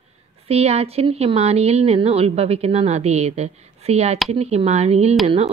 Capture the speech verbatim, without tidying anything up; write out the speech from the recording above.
സിയാച്ചിൻ ഹിമാനിയിൽ നിന്ന് ഉത്ഭവിക്കുന്ന നദി ഏത്? സിയാച്ചിൻ ഹിമാനിയിൽ നിന്ന്.